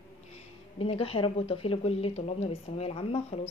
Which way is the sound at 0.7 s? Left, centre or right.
Left.